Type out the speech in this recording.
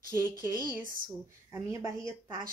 Que que é isso? A minha barriga tá